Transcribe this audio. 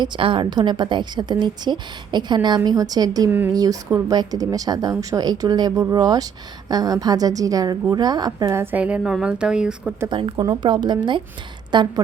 আর ধনেপাতা একসাথে নিচ্ছি। এখানে আমি হচ্ছে ডিম ইউজ করব, একটা ডিমের সাদা অংশ, একটু লেবুর রস, ভাজা জিরার গুঁড়া। আপনারা চাইলে নর্মালটাও ইউজ করতে পারেন, কোনো প্রবলেম নাই। তারপর।